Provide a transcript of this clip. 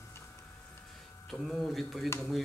Тому, відповідно, ми